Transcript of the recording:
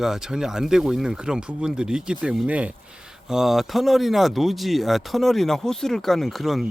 전혀 안 되고 있는 그런 부분들이 있기 때문에 터널이나 노지, 터널이나 호스를 까는 그런